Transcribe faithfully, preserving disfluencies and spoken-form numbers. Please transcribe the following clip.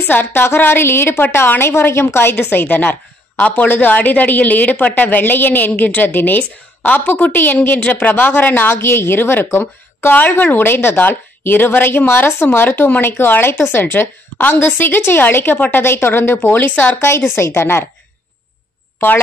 போலீசார் தகராறில் ஈடுபட்ட அனைவரையும் கைது செய்தனர். அப்பொழுது அடிதடியில் ஈடுபட்ட வெள்ளையன் என்கின்ற தினேஷ், அப்புக்குட்டி என்கின்ற பிரபாகரன் ஆகிய இருவருக்கும் கால்கள் உடைந்ததால் இருவரையும் அரசு மருத்துவமனைக்கு அழைத்து சென்று அங்கு சிகிச்சை அளிக்கப்பட்டதை தொடர்ந்து போலீசார் கைது செய்தனர்.